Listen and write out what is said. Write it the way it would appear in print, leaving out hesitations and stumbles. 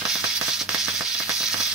(no speech)